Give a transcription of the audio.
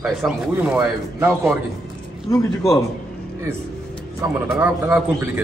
Ay Samb, wuyu ma waaye naaw koor gi. Ñu ngi ci kawam. Is Samb na da ngaa compliqué.